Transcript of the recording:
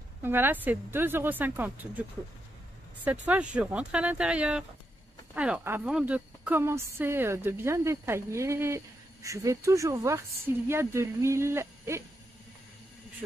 Donc voilà, c'est 2,50 € du coup. Cette fois, je rentre à l'intérieur. Alors, avant de commencer de bien détailler, je vais toujours voir s'il y a de l'huile et je